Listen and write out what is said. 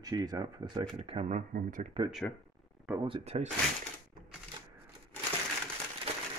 Cheese out for the sake of the camera when we take a picture. But what does it taste like?